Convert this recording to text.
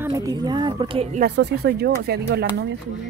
Me tibiar, porque la socia soy yo, o sea, digo, la novia soy yo.